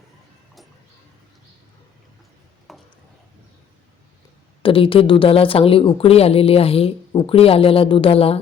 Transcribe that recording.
तर इथे दुधाला चांगली उकळी आलेली आहे. उकळी आलेल्या दुधाला.